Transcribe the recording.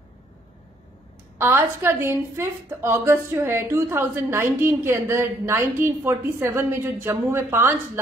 आज का दिन 5 अगस्त जो है 2019 के अंदर 1947 में जो जम्मू में 5